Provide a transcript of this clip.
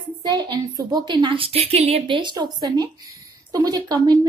है एंड सुबह के नाश्ते के लिए बेस्ट ऑप्शन है। तो मुझे कमेंट में।